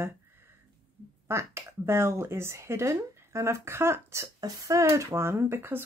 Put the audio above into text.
Back bell is hidden. And I've cut a third one because